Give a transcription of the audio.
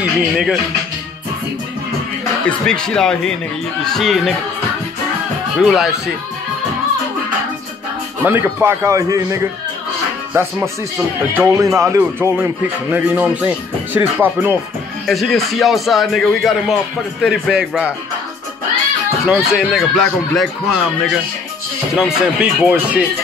TV, nigga. It's big shit out here, nigga. You see it, nigga. Real life shit. My nigga Pac out here, nigga. That's my sister, Jolene, our little Jolene picture, nigga. You know what I'm saying? Shit is popping off. As you can see outside, nigga, we got a motherfucking 30 bag ride. You know what I'm saying, nigga? Black on black crime, nigga. You know what I'm saying? Big boy shit.